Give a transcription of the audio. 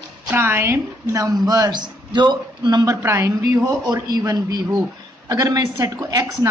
Prime numbers, जो number prime भी हो और इवन भी हो। अगर मैं इस सेट को एक्स।